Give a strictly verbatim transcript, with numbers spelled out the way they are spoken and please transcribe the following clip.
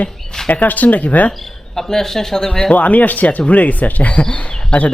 একা আসছেন নাকি ভাইয়া? আপনি আসছেন সাথে ভাইয়া? ও আমি আসছি, আচ্ছা ভুলে গেছি। আচ্ছা আচ্ছা।